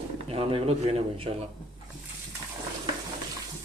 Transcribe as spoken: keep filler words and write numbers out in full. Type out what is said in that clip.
এখন আমরা এগুলো ধুয়ে নেবো ইনশাআল্লাহ।